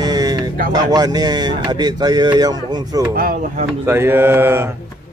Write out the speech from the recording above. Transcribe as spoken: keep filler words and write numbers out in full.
Kak Wan ni adik saya yang bongsu. Alhamdulillah. Saya.